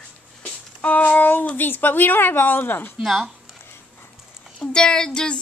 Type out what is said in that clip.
All of these, but we don't have all of them. No. There's.